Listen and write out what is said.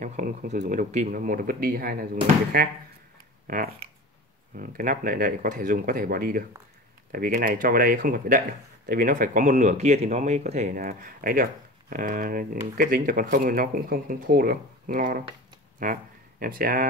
Em không sử dụng cái đầu kim, nó một là vứt đi, hai là dùng cái khác. Đó. Cái nắp này đậy có thể dùng có thể bỏ đi được, tại vì cái này cho vào đây không cần phải đậy đâu, tại vì nó phải có một nửa kia thì nó mới có thể là ấy được, kết dính được, còn không thì nó cũng không khô được, không lo đâu. Đó. Em sẽ.